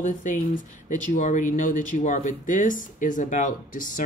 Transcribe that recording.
The things that you already know that you are, but this is about discernment.